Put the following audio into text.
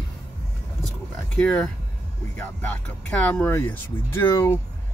Let's go back here. We got backup camera. Yes, we do.